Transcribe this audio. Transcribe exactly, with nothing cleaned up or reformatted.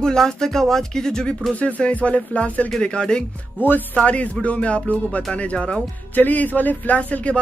Last तक का watch कीजिए, जो भी प्रोसेस है इस वाले फ्लैश सेल के रिगार्डिंग वो सारी इस वीडियो में आप लोगों को बताने जा रहा हूँ। चलिए इस वाले फ्लैश सेल के